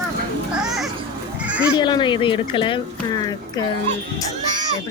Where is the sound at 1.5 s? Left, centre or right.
Centre.